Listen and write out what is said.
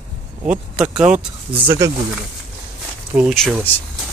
Вот такая вот загогулина получилась.